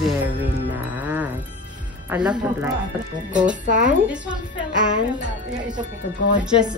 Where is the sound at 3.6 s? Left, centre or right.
Right.